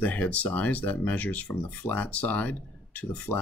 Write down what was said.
The head size, that measures from the flat side to the flat